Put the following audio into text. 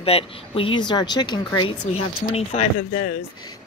But we used our chicken crates. We have 25 of those.